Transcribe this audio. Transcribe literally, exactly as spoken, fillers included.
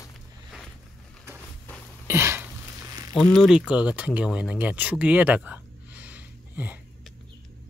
온누리 거 같은 경우에는 그냥 축 위에다가, 예.